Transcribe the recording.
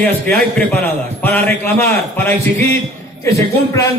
Que hay preparadas para reclamar, para exigir que se cumplan.